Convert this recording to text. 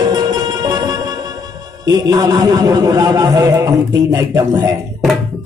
ये आखिरी प्रोग्राम है, अंतिम आइटम है।